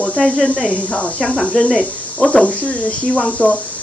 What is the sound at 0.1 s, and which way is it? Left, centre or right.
Speech, left.